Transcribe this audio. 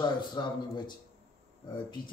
Сравнивать.